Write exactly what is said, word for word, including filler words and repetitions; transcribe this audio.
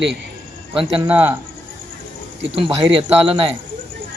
पण त्यांना तिथून बाहेर येता आलं नाही.